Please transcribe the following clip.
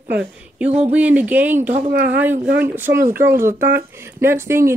You gonna be in the game talking about how someone's girl is a thought. Next thing you